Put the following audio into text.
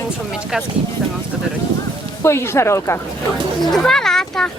Muszą mieć kaski i pisemną zgodę rodziców. Pojeździsz na rolkach? 2 lata.